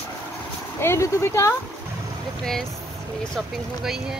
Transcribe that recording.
ए लुदू बेटा, फ्रेंड्स मेरी शॉपिंग हो गई है।